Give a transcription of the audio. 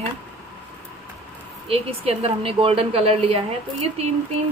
है। एक इसके अंदर हमने गोल्डन कलर लिया है। तो ये तीन तीन